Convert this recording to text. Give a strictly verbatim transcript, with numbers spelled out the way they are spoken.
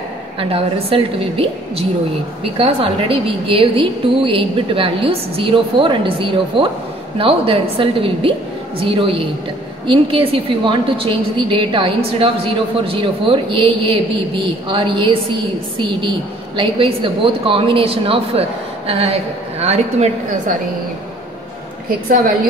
And our result will be zero eight, because already we gave the two eight bit values zero four and zero four. Now the result will be zero eight. In case if you want to change the data, instead of zero four zero four A A B B or A C C D, likewise the both combination of uh, arithmetic, uh, sorry, hexa value.